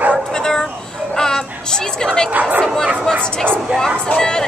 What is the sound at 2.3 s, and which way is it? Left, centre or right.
Speech, right.